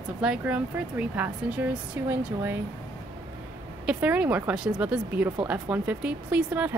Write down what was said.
Of legroom for three passengers to enjoy. If there are any more questions about this beautiful F-150, please do not